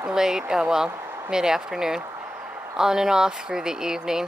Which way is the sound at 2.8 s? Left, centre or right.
Centre.